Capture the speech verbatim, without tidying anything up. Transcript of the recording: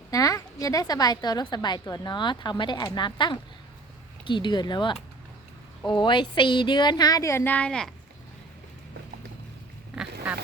นะจะได้สบายตัวลูกสบายตัวเนาะเทาไม่ได้อาบน้ำตั้ง กี่เดือนแล้วอะ โอ้ยสี่เดือนห้าเดือนได้แหละ อ่ะอาบ